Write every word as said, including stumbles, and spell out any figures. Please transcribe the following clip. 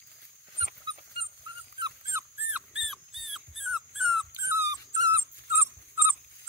(no speech)